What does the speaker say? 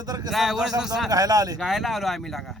तर ड्रायव्हर समजावून घायला आले. गायला आलो आम्ही लागा.